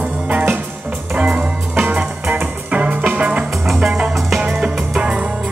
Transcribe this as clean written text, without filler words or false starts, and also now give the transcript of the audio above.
(no speech)